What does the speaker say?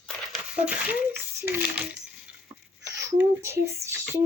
Bakar mısınız? Şunun kesişini.